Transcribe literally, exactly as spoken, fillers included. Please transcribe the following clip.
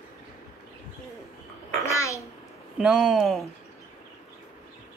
Nine. No.